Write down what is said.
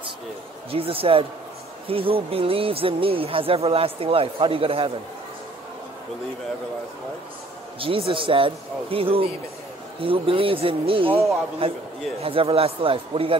Yeah. Jesus said, he who believes in me has everlasting life. How do you go to heaven? Believe in everlasting life? Jesus said, he who believes in me has everlasting life. What do you got?